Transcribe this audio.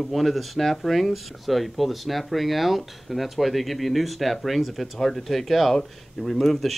One of the snap rings. So you pull the snap ring out, and that's why they give you new snap rings if it's hard to take out. You remove the